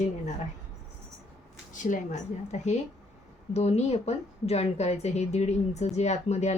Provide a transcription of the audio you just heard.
येणार आहे शिलाई मार्जिन. आता हे दोन्ही आपण जॉईन करायचं. हे 1.5 इंच जे आतमध्ये.